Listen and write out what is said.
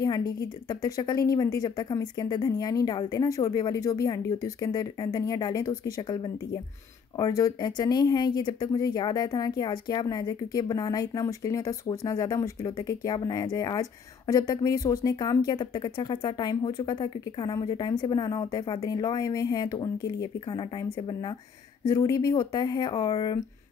हांडी की तब तक शक्ल ही नहीं बनती जब तक हम इसके अंदर धनिया नहीं डालते ना। शोरबे वाली जो भी हांडी होती है उसके अंदर धनिया डालें तो उसकी शक्ल बनती है। और जो चने हैं ये जब तक मुझे याद आया था ना कि आज क्या बनाया जाए, क्योंकि बनाना इतना मुश्किल नहीं होता, सोचना ज़्यादा मुश्किल होता है कि क्या बनाया जाए आज। और जब तक मेरी सोच ने काम किया तब तक अच्छा खासा टाइम हो चुका था, क्योंकि खाना मुझे टाइम से बनाना होता है। Father in law आए हुए हैं तो उनके लिए भी खाना टाइम से बनना ज़रूरी भी होता है। और